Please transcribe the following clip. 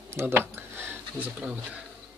Треба заправити.